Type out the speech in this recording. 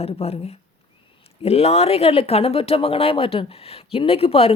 பாருங்க. எல்லாரையும் கனம் பெற்ற மகனாய் மாற்றார். இன்னைக்கு பாருங்க.